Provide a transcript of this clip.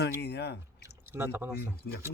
아니 그냥. 끝났다, 끝났어. 그냥.